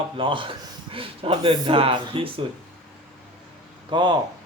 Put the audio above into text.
เหรอ ชอบเดินทางที่สุด ก็